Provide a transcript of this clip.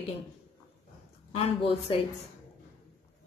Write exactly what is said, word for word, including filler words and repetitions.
On both sides.